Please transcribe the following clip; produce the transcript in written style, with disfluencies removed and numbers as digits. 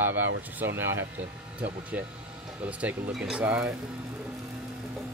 Hours or so now. I have to double check. But let's take a look inside.